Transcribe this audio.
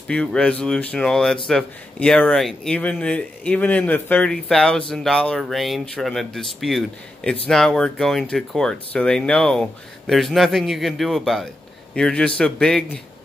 Dispute resolution, all that stuff. Yeah, right. Even in the $30,000 range on a dispute, it's not worth going to court. So they know there's nothing you can do about it. You're just a big